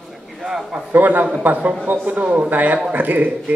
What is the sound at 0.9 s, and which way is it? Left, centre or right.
A man's voice, right.